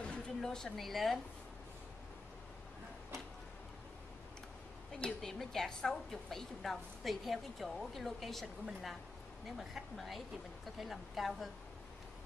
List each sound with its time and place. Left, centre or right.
0.0 s a woman's voice: centre
5.2 s a woman's voice: centre
9.6 s a woman's voice: centre